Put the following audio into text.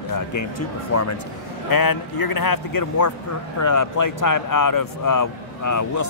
Game 2 performance. And you're going to have to get more play time out of Will.